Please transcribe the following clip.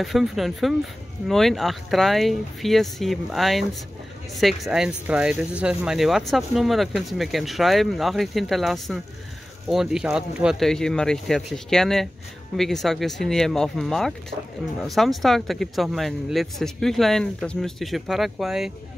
595 983 471 613. Das ist also meine WhatsApp-Nummer, da können Sie mir gerne schreiben, Nachricht hinterlassen und ich antworte euch immer recht herzlich gerne. Und wie gesagt, wir sind hier immer auf dem Markt am Samstag, da gibt es auch mein letztes Büchlein, das mystische Paraguay.